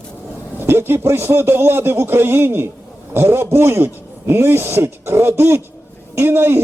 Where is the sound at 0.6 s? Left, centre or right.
Right.